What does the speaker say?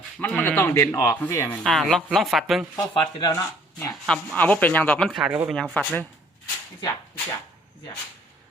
มันก็ต้องเด่นออกจังซี่มัน ลองฝัดเบิ่ง พอฟัดเสร็จแล้วเนาะเนี่ย เอาบ่เป็นหยังดอกมันขาดก็บ่เป็นหยังฝัดเลย จังซี่จังซี่จังซี่